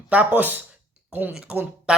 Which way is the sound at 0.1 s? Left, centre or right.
Right.